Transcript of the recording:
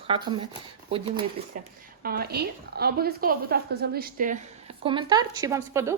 Лайфхаками поділитися. І обов'язково, будь ласка, залиште коментар, чи вам сподобалося.